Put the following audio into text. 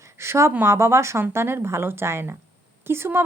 সব মা বাবা সন্তানের ভালো চায় না, কিছু মা।